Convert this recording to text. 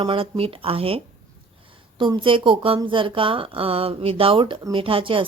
प्रमाणात मीठ आहे. तुमचे कोकम जर का विदाऊट मिठाचे.